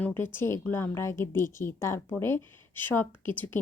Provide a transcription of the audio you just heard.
উঠেছে, এগুলো আমরা আগে দেখি, তারপরে সব কিছু।